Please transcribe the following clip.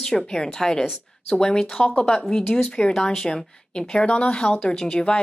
History of periodontitis. So when we talk about reduced periodontium in periodontal health or gingivitis,